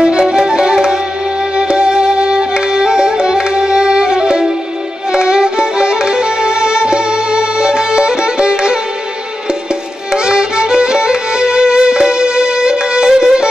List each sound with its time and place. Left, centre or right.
0.0 s music: centre
10.1 s violin: right